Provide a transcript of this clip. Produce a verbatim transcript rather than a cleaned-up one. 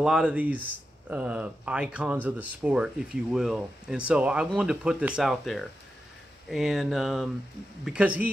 Lot of these uh, icons of the sport, if you will. And so I wanted to put this out there. And um, because he